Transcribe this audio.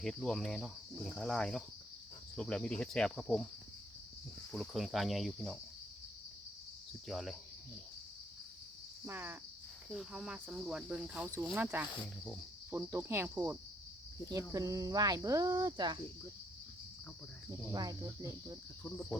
เฮ็ดรวมแน่เนาะผึ่งขาลายเนาะสรุปแล้วมีแต่เฮ็ดแสบครับผมผู้ละเครื่องตาใหญ่อยู่พี่น้องสุดยอดเลย มาคือเขามาสำรวจเบิงเขาสูงเนาะจ้ะ นี่ครับผม ฝนตกแห้งโพดเฮ็ดเพิ่นไหวเบิดจ้ะ เบิดเอาบ่ได้ เฮ็ดไหวเบิดเละเบิด ฝนบ่ต